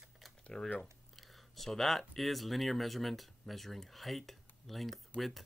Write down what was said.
There we go. So that is linear measurement, measuring height, length, width.